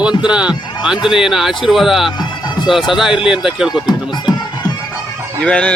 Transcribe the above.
ಭಗವಂತನ ಆಂಜನೇಯನ ಆಶೀರ್ವಾದ ಸದಾ ಇರಲಿ ಅಂತ ಕೇಳ್ಕೊತೀವಿ. ನಮಸ್ತೆ. ಇವೇನೇ.